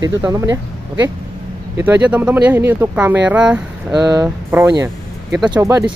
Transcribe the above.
Itu teman-teman ya. Oke, itu aja teman-teman ya. Ini untuk kamera Pro-nya. Kita coba di